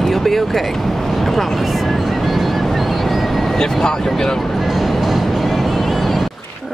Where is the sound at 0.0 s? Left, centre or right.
Centre.